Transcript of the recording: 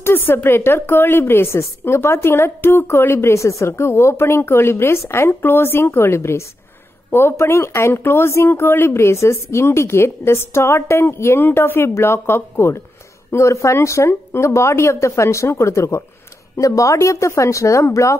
Separator curly braces. இங்க பாத்தீங்கன்னா two curly braces இருக்கு. Opening curly brace and closing curly brace. Opening and closing curly braces indicate the start and end of a block of code. இங்க ஒரு function, இங்க body of the function கொடுத்திருக்கோம். இந்த body of the function தான் black.